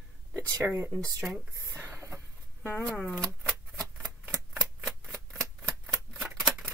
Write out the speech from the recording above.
The Chariot and Strength.